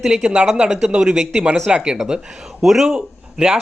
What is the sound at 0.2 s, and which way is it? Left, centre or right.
Speech, right.